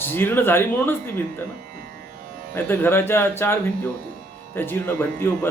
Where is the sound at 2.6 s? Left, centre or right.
Centre.